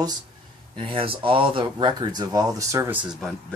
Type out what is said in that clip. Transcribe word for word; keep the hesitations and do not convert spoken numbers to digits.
And it has all the records of all the services been.